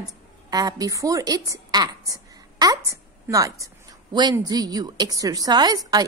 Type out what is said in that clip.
Before it at. At night. When do you exercise? I